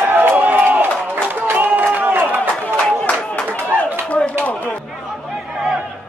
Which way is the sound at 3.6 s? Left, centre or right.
Right.